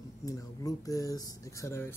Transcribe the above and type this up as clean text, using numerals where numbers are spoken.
you know, lupus, etc.,